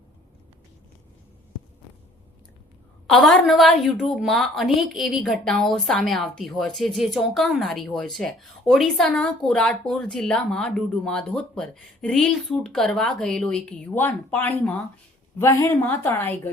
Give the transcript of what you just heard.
અવારનવાર યુટ્યુબમાં અનેક એવી ઘટનાઓ સામે આવતી હોય છે જે ચોંકાવનારી હોય છે. ઓડિશાના કોરાપુટ જિલ્લામાં ડુડુમા ધોધ પર રીલ શૂટ કરવા ગયેલો એક યુવાન પાણીમાં વહેણમાં તણાઈ ગયો.